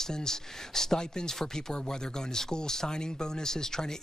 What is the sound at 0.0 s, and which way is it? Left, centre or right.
Speech, centre.